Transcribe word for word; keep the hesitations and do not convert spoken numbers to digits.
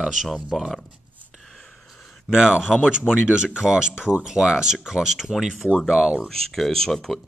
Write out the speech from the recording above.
On bottom. Now, how much money does it cost per class? It costs twenty-four dollars. Okay, so I put